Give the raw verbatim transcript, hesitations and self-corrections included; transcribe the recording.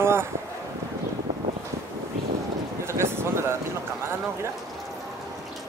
Pienso que estos son de la misma camada, ¿no? Mira.